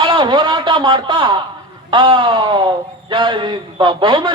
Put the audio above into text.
ಹೋರಾಟ ಮಾಡ್ತಾ ಬಹುಮನಿ.